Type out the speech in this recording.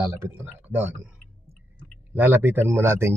Lalapit muna ako doon. Lalapitan mo natin.